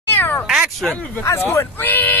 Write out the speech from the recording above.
Action. I was going.